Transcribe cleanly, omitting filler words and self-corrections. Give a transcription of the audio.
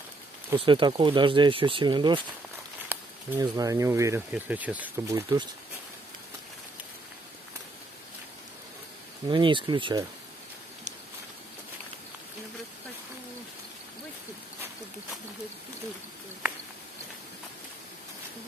После такого дождя еще сильный дождь. Не знаю, не уверен, если честно, что будет дождь. Но не исключаю. Я просто хочу выйти, чтобы.